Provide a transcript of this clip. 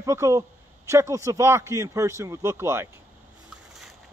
Typical Czechoslovakian person would look like.